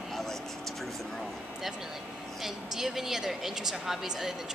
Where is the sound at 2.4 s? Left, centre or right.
Centre.